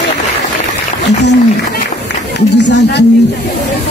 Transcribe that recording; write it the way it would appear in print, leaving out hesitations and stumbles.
Efendim, bu güzel köyü.